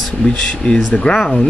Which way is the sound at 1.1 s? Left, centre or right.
Centre.